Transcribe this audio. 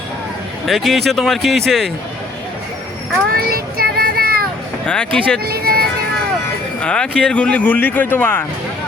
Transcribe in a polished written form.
এ কি হয়েছে তোমার? কি হয়েছে? হ্যাঁ, কিসের? হ্যাঁ, কি এর গুল্লি? গুল্লি কই তোমার?